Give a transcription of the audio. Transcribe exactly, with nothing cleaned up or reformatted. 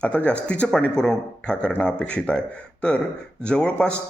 आता जास्तीचं पाणी पुरवठा करणं अपेक्षित आहे. तर जवळपास.